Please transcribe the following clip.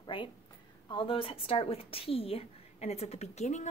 Right? All those start with T, and it's at the beginning.